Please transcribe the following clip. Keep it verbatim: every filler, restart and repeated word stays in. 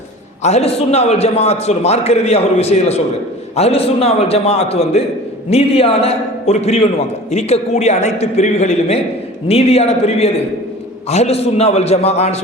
அஹ்லு சுன்னா வல் ஜமாஅத் சொல் மார்க்க ரீதியாக ஒரு விஷயத்தில் சொல்கிறேன். அஹ்லு சுன்னா வல் ஜமாஅத் வந்து நீதியான ஒரு பிரிவுன்னுவாங்க. இருக்கக்கூடிய அனைத்து பிரிவுகளிலுமே நீதியான பிரிவு எது? அஹ்லு சுன்னா வல் ஜமாஅன்னு.